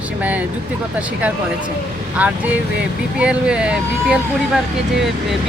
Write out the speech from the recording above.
যুক্তিকতা স্বীকার করেছে। আর যে বিপিএল পরিবারকে যে